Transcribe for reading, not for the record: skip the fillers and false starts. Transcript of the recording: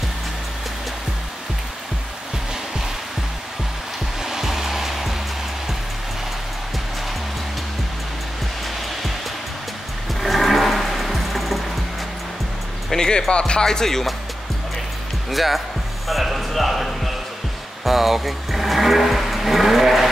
哎，你可以帮我踏一次油吗？ OK。你这样啊。他来通知啦，啊，OK。